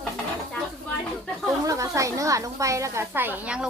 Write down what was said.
ปรุงแล้วก็ใส่เนื้อลงไปแล้วก็ใส่หยังลง